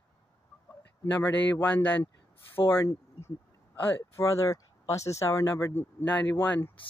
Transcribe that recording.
Numbered 81, then four other buses that were numbered 91.